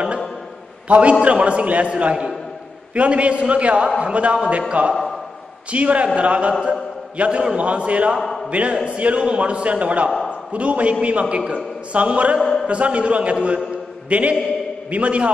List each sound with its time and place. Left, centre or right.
0.8 s a man's voice: right
8.2 s a sound: centre
8.5 s a man's voice: right